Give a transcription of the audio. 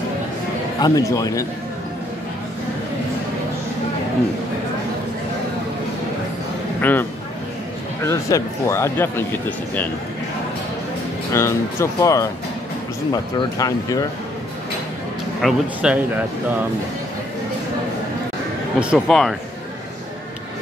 I'm enjoying it. As I said before, I definitely get this again. And so far, this is my third time here. I would say that, well, so far,